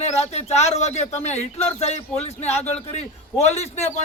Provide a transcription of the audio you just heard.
રાતે 4 વાગે તમે હિટલરશાહી પોલીસને આગળ કરી, પોલીસને પણ.